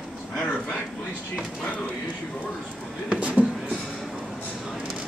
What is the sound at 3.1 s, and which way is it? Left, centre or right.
Speech, right.